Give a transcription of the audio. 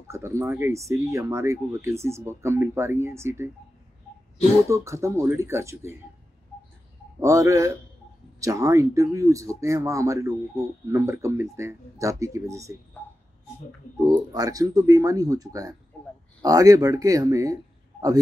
खतरनाक है, इससे भी हमारे को वैकेंसीज बहुत कम मिल पा रही हैं सीटें, तो वो तो ख़त्म ऑलरेडी कर चुके हैं। और जहाँ इंटरव्यूज होते हैं वहाँ हमारे लोगों को नंबर कम मिलते हैं जाति की वजह से, तो आरक्षण तो बेईमानी हो चुका है। आगे बढ़ के हमें।